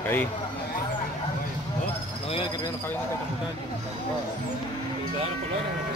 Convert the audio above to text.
Ahí. No diga que los caballos de este muchacho. ¿Te dan los colores?